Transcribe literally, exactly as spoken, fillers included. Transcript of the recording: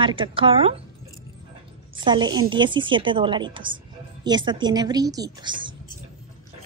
Marca Carl sale en diecisiete dolaritos. Y esta tiene brillitos.